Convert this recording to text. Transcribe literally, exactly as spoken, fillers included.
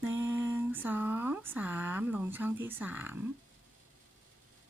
หนึ่ง สอง สาม ลงช่องที่สาม